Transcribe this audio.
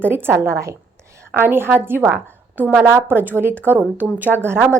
तरी चालणार आहे. आणि हा दिवा तुम्हाला प्रज्वलित करून तुमच्या घरामध्ये.